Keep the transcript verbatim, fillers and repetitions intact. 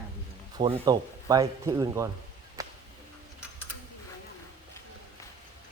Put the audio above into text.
ฝนตกไปที่อื่นก่อน